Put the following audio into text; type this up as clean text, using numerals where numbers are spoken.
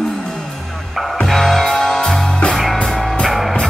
(no speech)